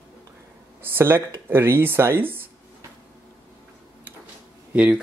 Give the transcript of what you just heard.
Select resize. Here you